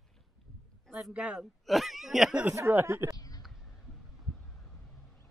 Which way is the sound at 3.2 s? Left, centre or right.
Left.